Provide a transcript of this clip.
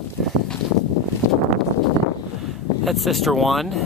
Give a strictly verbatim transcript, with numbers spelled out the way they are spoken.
That's Sister One.